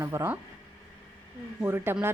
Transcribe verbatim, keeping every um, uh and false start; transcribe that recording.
போகிறோம். ஒரு டம்ளர்.